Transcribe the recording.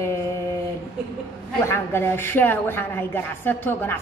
Waxaan gadaa shaah, waxaan ahay ganacsato.